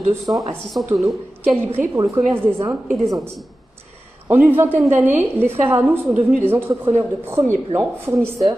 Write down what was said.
200 à 600 tonneaux, calibrés pour le commerce des Indes et des Antilles. En une vingtaine d'années, les frères Arnoux sont devenus des entrepreneurs de premier plan, fournisseurs.